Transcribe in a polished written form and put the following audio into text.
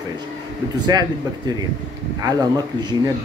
بتساعد البكتيريا على نقل جينات.